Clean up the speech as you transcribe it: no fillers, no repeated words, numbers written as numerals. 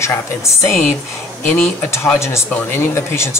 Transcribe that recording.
Trap and save any autogenous bone, any of the patient's